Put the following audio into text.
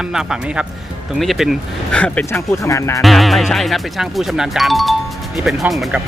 มาฝั่งนี้ครับ ตรงนี้จะเป็นช่างผู้ทำงานนานนะไม่ใช่นะเป็นช่างผู้ชำนาญการ นี่เป็นห้องเหมือนกับ